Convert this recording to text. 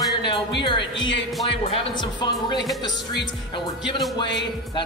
Now we are at EA Play. We're having some fun. We're gonna hit the streets and we're giving away that